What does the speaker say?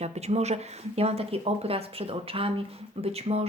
Być może, ja mam taki obraz przed oczami, być może.